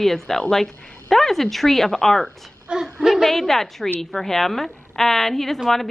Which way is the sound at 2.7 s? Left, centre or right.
Right.